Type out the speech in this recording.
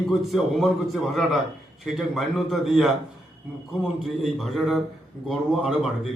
করছে, অপমান করছে ভাষাটা, সেইটাকে মান্যতা দিয়া মুখ্যমন্ত্রী এই ভাষাটার গর্ব আরও বাড়িয়ে দিল।